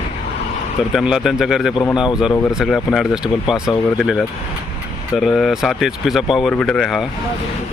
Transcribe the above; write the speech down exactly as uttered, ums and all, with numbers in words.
तर त्यांना त्यांच्या गरजेप्रमाणे अवजार वगैरे सगळे आपण ॲडजस्टेबल पासा वगैरे दिलेले आहेत. तर सात एच पीचा पॉवर विडर आहे हा.